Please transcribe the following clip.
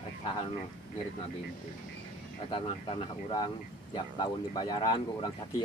Rek saha nu nyerik ngabimpi. Tanah-tanah urang tiap tahun dibayaran ku urang sakieu.